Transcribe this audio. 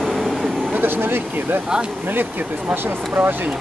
Ну это же налегке, да? А? Налегке, то есть машина сопровождения.